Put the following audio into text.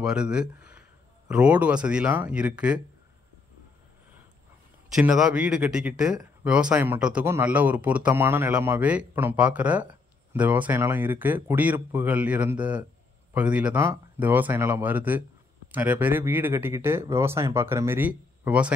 வருது. ரோடு வசதியெலாம் இருக்குது. சின்னதாக வீடு கட்டிக்கிட்டு விவசாயம் பண்ணுறதுக்கும் நல்ல ஒரு பொருத்தமான நிலமாகவே இப்போ நம்ம பார்க்குற இந்த விவசாய நிலம் இருக்குது. குடியிருப்புகள் இருந்த பகுதியில் தான் இந்த விவசாய நிலம் வருது. நிறைய பேர் வீடு கட்டிக்கிட்டு விவசாயம் பார்க்குற மாரி விவசாய.